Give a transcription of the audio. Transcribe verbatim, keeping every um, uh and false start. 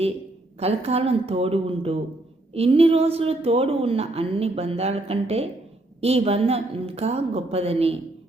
కలకాలం తోడు ఉంటూ ఇన్ని రోజులు తోడు ఉన్న అన్ని బంధాల కంటే ఈ బంధం ఇంకా గొప్పదని.